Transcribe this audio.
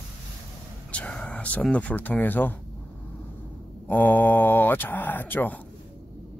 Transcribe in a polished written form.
자, 선루프를 통해서 저쪽.